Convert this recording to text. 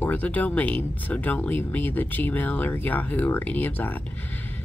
Or the domain, so don't leave me the Gmail or Yahoo or any of that.